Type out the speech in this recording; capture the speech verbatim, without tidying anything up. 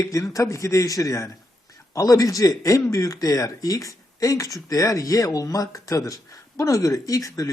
Şeklinin tabii ki değişir yani. Alabileceği en büyük değer x, en küçük değer y olmaktadır. Buna göre x bölü